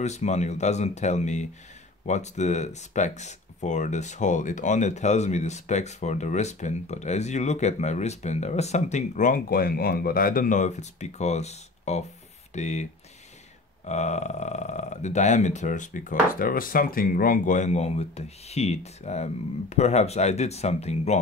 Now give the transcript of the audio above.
Service manual doesn't tell me what's the specs for this hole. It only tells me the specs for the wristpin, but as you look at my wristpin, there was something wrong going on, but I don't know if it's because of the diameters, because there was something wrong going on with the heat. Perhaps I did something wrong.